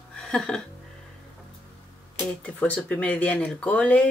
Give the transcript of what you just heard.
Este fue su primer día en el cole.